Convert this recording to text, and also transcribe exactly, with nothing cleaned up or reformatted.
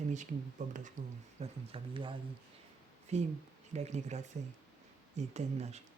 Miśki po prostu trochę zabijali. Film Średniej klasy i ten nasz.